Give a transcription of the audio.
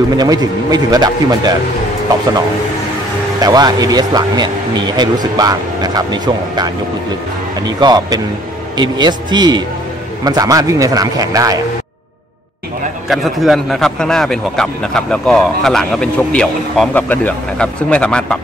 มันยังไม่ถึงระดับที่มันจะตอบสนอง แต่ว่า ABS หลังเนี่ยมีให้รู้สึกบ้างนะครับในช่วงของการยกลึกๆ อันนี้ก็เป็น ABS ที่ มันสามารถวิ่งในสนามแข่งได้ กันสะเทือนนะครับข้างหน้าเป็นหัวกลับนะครับแล้วก็ข้างหลังก็เป็นโช้คเดี่ยวพร้อมกับกระเดื่องนะครับซึ่งไม่สามารถปรับ